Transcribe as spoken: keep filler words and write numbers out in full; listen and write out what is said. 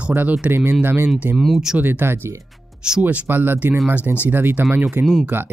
Mejorado tremendamente, mucho detalle. Su espalda tiene más densidad y tamaño que nunca.